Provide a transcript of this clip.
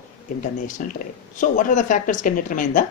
international trade. So what are the factors can determine the